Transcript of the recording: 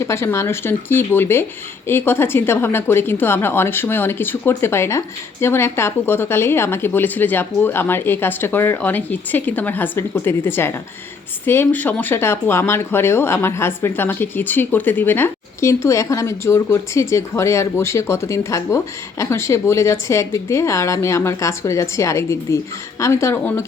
আশেপাশে মানুষজন কি বলবে এই কথা চিন্তা ভাবনা করে কিন্তু আমরা অনেক সময় অনেক কিছু করতে পারি না। যেমন একটা আপু গতকালেই আমাকে বলেছিল যে আপু আমার এই কাজটা করার অনেক ইচ্ছে, কিন্তু আমার হাজব্যান্ড করতে দিতে চায় না। সেম সমস্যাটা আপু আমার ঘরেও, আমার হাজব্যান্ড তো আমাকে কিছুই করতে দিবে না, কিন্তু এখন আমি জোর করছি যে ঘরে আর বসে কতদিন থাকবো। এখন সে বলে যাচ্ছে একদিক দিয়ে আর আমি আমার কাজ করে যাচ্ছি আরেক দিক দিয়ে। আমি তো আর অন্য